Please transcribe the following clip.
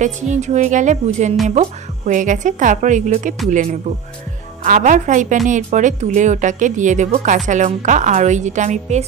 Change হয়ে গেলে বুঝে নেব হয়ে গেছে। তারপর এগুলোকে তুলে নেব। আবার ফ্রাই প্যানে এরপরে তুলে ওটাকে দিয়ে দেবো কাঁচা লঙ্কা আর ওই যেটা আমি পেস্ট।